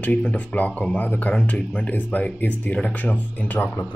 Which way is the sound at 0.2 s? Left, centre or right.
Left.